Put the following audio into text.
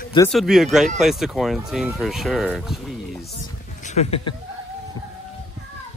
This would be a great place to quarantine for sure. Jeez.